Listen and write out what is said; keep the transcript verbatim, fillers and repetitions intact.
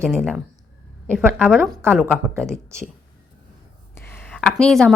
নিলাম। এরপর আবারও কালো কাপড়টা দিচ্ছি। আপনি এই জামা।